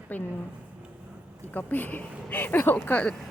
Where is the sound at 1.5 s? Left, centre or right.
Left.